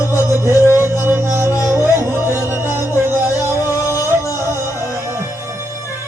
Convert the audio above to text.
પગ ફેરો કરનારા ઓ હુજેલના ગોગાયાઓ.